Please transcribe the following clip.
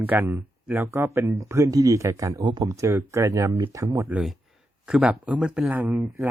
กัน แล้วก็เป็นเพื่อนที่ดีแก่กัน โอ้ผมเจอกัลยาณมิตรทั้งหมดเลย คือแบบมันเป็นลาง